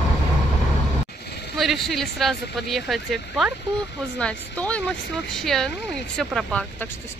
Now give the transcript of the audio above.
Мы решили сразу подъехать к парку, узнать стоимость вообще, ну и все про парк. Так что